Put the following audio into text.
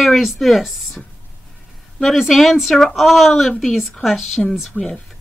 Where is this? Let us answer all of these questions with.